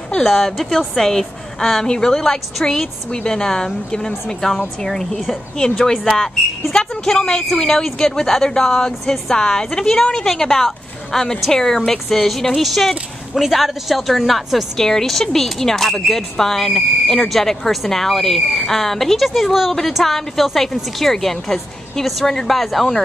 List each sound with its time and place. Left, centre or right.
0.2 s a woman's voice: centre
14.8 s a woman's voice: centre